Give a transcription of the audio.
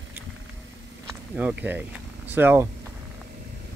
Okay, so.